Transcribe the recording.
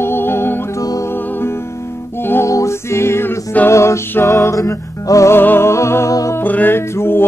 Ou s'il s'acharne après toi.